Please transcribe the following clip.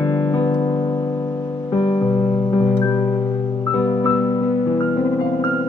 (no speech)